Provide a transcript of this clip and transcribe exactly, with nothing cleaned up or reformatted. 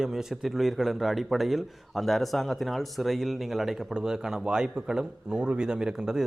முயற்சித்துள்ளீர்கள் என்ற அடிப்படையில் அந்த அரசாங்கத்தினால் சிறையில் நீங்கள் அடைக்கப்படுவதற்கான வாய்ப்புகளும் நூறு வீதம் இருக்கின்றது.